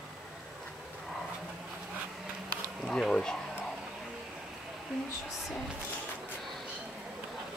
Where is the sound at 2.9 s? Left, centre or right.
Centre.